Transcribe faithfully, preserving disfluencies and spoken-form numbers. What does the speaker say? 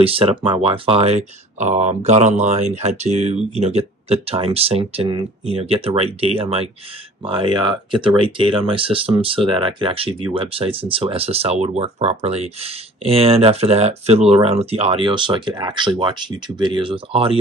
Set up my Wi-Fi, um, got online, had to, you know, get the time synced and, you know, get the right date on my, my, uh, get the right date on my system so that I could actually view websites and so S S L would work properly. And after that, fiddled around with the audio so I could actually watch YouTube videos with audio.